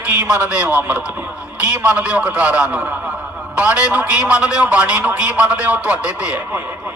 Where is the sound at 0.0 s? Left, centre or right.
Centre.